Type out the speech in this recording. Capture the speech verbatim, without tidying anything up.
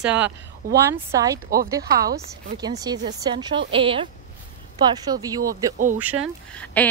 Uh, one side of the house, we can see the central air, partial view of the ocean.